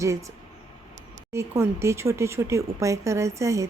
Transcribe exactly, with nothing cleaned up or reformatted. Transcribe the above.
म्हणजेच ते कोणते छोटे छोटे उपाय करायचे आहेत.